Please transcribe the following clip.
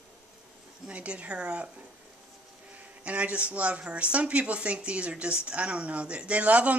And I did her up. And I just love her. Some people think these are just, I don't know, they love them.